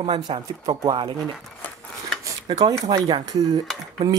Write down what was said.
ประมาณ30กว่าๆอะไรเงี้ยเนี่ย แล้วก็ที่สำคัญอีกอย่างคือมันมี